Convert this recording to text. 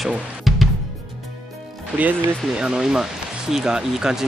しょう。とりあえずですね、今火がいい感じ。